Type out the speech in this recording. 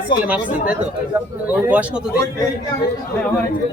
মাপছেন, তাই তো? গরুর বয়স কত দিন?